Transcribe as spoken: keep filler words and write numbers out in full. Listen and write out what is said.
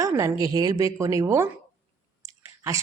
ನನಗೆ ಹೇಳಬೇಕು ನೀವು.